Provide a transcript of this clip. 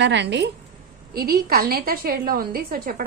అండి. ఇది కల్నేత షేడ్ లో ఉంది. సో చెప్పడం.